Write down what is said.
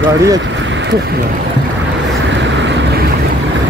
Гореть кухня.